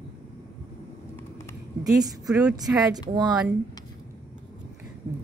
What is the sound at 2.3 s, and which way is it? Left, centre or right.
Speech, centre.